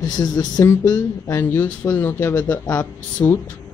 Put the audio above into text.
This is the simple and useful Nokia Weather app suite.